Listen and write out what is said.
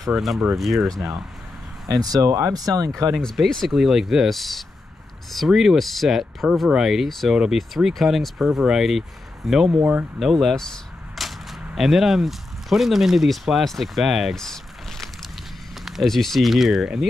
For a number of years now. And so I'm selling cuttings basically like this, 3 to a set per variety. So it'll be 3 cuttings per variety, no more, no less. And then I'm putting them into these plastic bags, as you see here. And